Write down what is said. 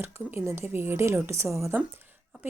എല്ലാവർക്കും ഇന്നത്തെ വീഡിയോയിലോട്ട് സ്വാഗതം. അപ്പോൾ